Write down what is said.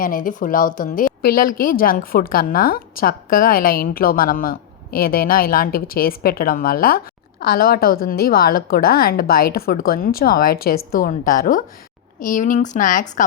అనేది ఫుల్ అవుతుంది. పిల్లలకి జంక్ ఫుడ్ కన్నా చక్కగా ఇలా ఇంట్లో మనం ఏదైనా ఇలాంటివి చేసి పెట్టడం వల్ల అలవాటు అవుతుంది వాళ్ళకు కూడా. అండ్ బయట ఫుడ్ కొంచెం అవాయిడ్ చేస్తూ ఉంటారు. Evening snacks.